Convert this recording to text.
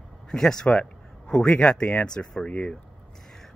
Guess what? We got the answer for you.